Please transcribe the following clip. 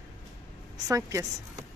5 pièces.